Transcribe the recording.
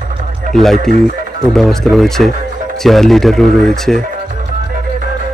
Lighting ব্যবস্থা রয়েছে, chair লিডারও রয়েছে।